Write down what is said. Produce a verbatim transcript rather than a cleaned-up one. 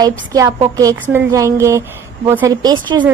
Types के आपको cakes मिल जाएंगे, बहुत सारी पेस्ट्रीज।